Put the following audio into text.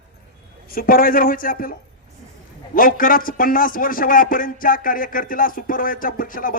Supervisor व्हायचंय आपल्याला. लवकरच 50 वर्ष वयापर्यंतच्या कार्यकर्त्याला सुपरवायझरच्या परीक्षेला.